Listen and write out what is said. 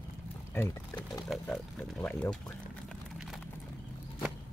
Ê, từ từ từ từ, đừng có bậy Út.